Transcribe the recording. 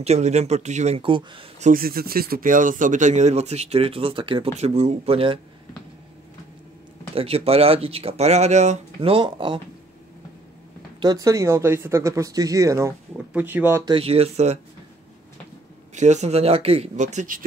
Těm lidem, protože venku jsou sice 3 stupně, ale zase aby tady měli 24, to zase taky nepotřebuju úplně. Takže parádička, paráda, no a to je celý, no, tady se takhle prostě žije, no. Odpočíváte, žije se. Přijel jsem za nějakých 24.